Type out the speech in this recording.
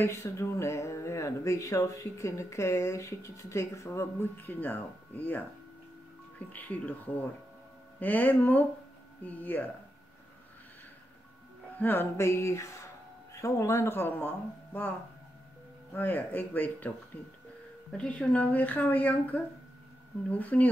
Te doen en ja, dan ben je zelf ziek en dan zit je te denken van wat moet je nou? Ja, ik vind het zielig hoor. Hé, mop? Ja. Nou, dan ben je zo ellendig allemaal. Maar, nou ja, ik weet het ook niet. Wat is er nou weer? Gaan we janken? Dat hoeft niet.